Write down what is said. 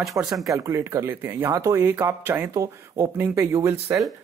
5% calculate कर लेते हैं। यहां तो एक आप चाहें तो ओपनिंग पे you will sell.